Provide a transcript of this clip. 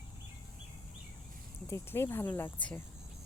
দেখলেই ভালো লাগছে।